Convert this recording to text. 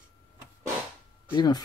Even